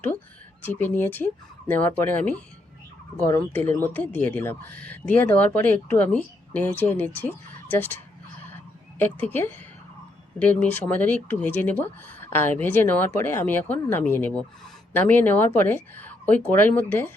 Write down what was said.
একটু চিপে নিয়েছি। নেওয়ার পরে আমি গরম তেলের মধ্যে দিয়ে দিলাম। দিয়ে দেওয়ার পরে একটু আমি নেড়ে চেড়ে নিচ্ছি, জাস্ট 1 থেকে 1.5 মিনিট সময় ধরে একটু ভেজে নেব। আর ভেজে নেওয়ার পরে আমি এখন নামিয়ে নেব। নামিয়ে নেওয়ার পরে ওই কড়াইয়ের মধ্যে।